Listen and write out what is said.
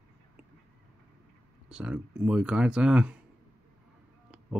Dat zijn ook mooie kaarten.